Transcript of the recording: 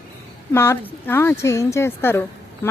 Change చేస్తారు.